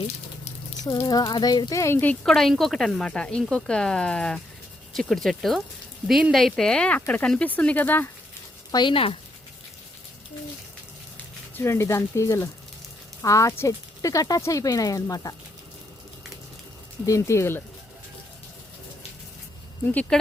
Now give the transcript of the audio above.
So అదైతే ఇంకా ఇక్కడ ఇంకొకటి అనమాట, ఇంకొక చిక్కుడు చెట్టు. దీనిదైతే అక్కడ కనిపిస్తుంది కదా పైన చూడండి, దాని తీగలు ఆ చెట్టుకు అటాచ్ అయిపోయినాయి అన్నమాట దీని తీగలు. ఇంక ఇక్కడ.